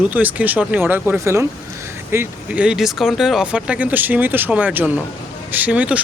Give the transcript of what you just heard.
দ্রুত স্ক্রিনশট নিয়ে অর্ডার করে ফেলুন। এই ডিসকাউন্টের অফারটা কিন্তু সীমিত সময়ের জন্য, সীমিত।